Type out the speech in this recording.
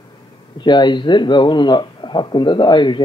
Caizdir ve onun hakkında da ayrıca.